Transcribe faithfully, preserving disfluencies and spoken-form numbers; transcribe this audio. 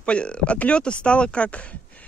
Отлета стало как...